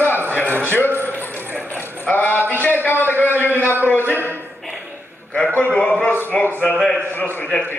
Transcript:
Сделаем счет. Отвечает команда КВН «Люди напротив». Какой бы вопрос мог задать взрослый дядька?